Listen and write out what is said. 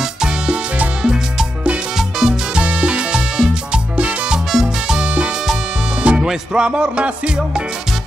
Nuestro amor nació.